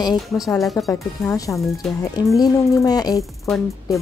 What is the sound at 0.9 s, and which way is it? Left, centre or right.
Speech, centre.